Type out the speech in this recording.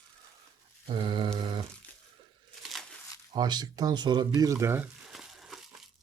Açtıktan sonra bir de